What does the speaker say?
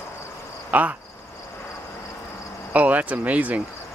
Ah! Oh, that's amazing.